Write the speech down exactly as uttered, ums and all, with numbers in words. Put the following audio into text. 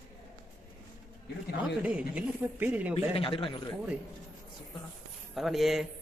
எழுபத்தி நாலு. மாப்பிள்ளை, எல்லாத்துக்குமே பேர் எழுதி. பேர் இருக்காங்க, அது இன்னொரு தடவை. போடு. சூப்பரா. பரவாயில்லையே.